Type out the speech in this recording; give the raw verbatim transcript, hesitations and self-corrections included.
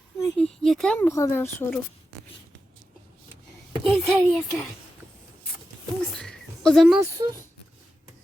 Yeter mi bu kadar soru? Yeter yeter. O zaman sus.